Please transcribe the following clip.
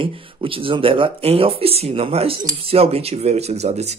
Utilizando ela em oficina. Mas se alguém tiver utilizado esse